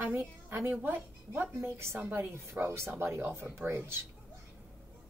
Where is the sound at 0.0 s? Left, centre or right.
Right.